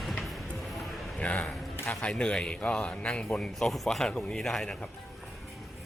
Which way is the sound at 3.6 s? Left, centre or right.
Centre.